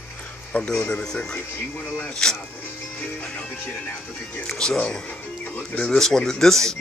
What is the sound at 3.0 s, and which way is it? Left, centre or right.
Music, left.